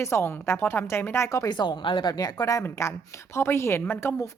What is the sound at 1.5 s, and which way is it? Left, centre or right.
Speech, left.